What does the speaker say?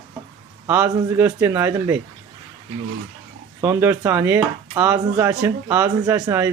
Ağzınızı gösterin Aydın Bey. Son 4 saniye. Ağzınızı açın. Ağzınızı açın Aydın.